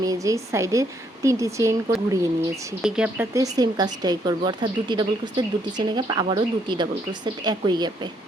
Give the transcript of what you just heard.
যেই সাইডে তিনটি চেইন করে ঘুরিয়ে নিয়েছি। এই গ্যাপটাতে সেম কাজটাই করব, অর্থাৎ দুটি ডাবল ক্রোশেট, দুটি চেনে গ্যাপ, আবারও দুটি ডাবল ক্রোশেট একই গ্যাপে।